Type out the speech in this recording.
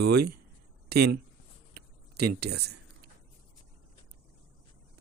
2, 3, তিনটি আছে।